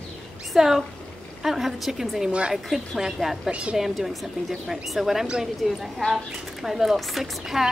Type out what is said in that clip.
So I don't have the chickens anymore. I could plant that, but today I'm doing something different. So what I'm going to do is I have my little 6-pack.